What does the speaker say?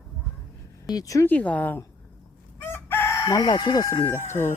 이 줄기가 말라 죽었습니다. 저